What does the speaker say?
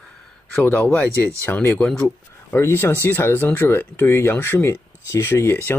受到外界强烈关注。而一向惜才的曾志伟，对于杨诗敏其实也相。